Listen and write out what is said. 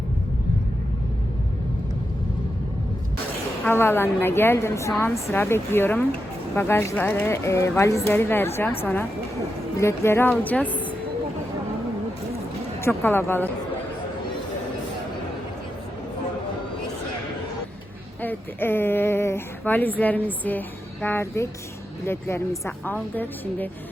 Havaalanına geldim. Şu an sıra bekliyorum. Bagajları, valizleri vereceğim. Sonra biletleri alacağız. Çok kalabalık. Evet, valizlerimizi verdik. Biletlerimizi aldık. Şimdi